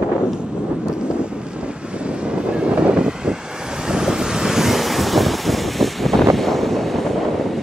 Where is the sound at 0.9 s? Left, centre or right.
Right.